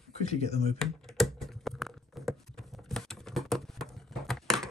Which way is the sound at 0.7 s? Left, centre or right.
Centre.